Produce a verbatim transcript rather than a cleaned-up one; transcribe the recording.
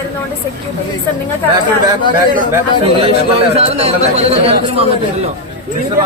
വരുന്നതുകൊണ്ട് security reason നിങ്ങൾക്ക്. Back, back, back, back. Suresh Gopi sir നേരത്തെ പല കല്യാണത്തിനും വന്നിട്ടുണ്ടല്ലോ.